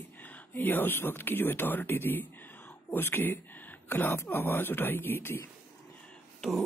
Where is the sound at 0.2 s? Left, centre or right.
Left.